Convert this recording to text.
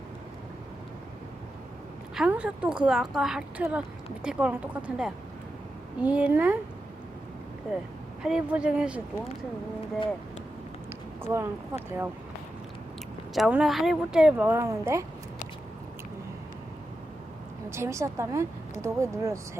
하얀색도 그 아까 하트랑 밑에 거랑 똑같은데 얘는 그 하리보 중에서 노란색 있는데 그거랑 똑같아요. 자, 오늘 하리보째를 먹었는데 재밌었다면 구독을 눌러주세요.